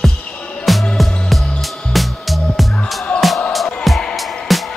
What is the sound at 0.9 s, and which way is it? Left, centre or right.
Music, centre.